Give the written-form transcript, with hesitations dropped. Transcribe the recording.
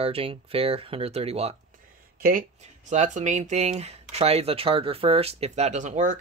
Charging, fair, 130 watt. Okay, so that's the main thing. Try the charger first. If that doesn't work,